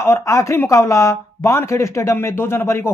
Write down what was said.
और आखिरी मुकाबला वानखेड़े स्टेडियम में 2 जनवरी को।